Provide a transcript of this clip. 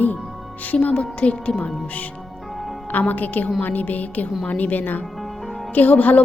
সীমাবদ্ধ একটি মানুষ। আমাকে কেহ মানিবে, কেহ মানিবে না, কেহ ভালো।